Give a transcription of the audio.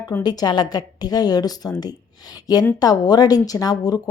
చాలా గట్టిగా ఏడుస్తుంది. ఎంత ఊరడించినా ఊరుకో.